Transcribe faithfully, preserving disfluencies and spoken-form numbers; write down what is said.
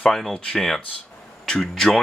Final chance to join.